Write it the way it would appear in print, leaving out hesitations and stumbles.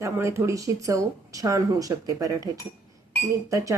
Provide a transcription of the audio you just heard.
त्यामुळे थोडीशी चव छान होऊ शकते पराठ्याची. मी आता